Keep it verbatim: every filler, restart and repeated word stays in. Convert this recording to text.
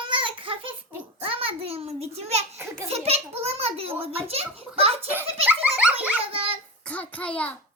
Onlara kafes bulamadığımız için ve sepet bulamadığımız için bahçe sepetine koyuyoruz. Kakaya.